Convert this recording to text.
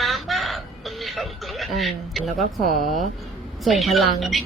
มากมันมีความรู้สึกว่า แล้วก็ขอส่งพลัง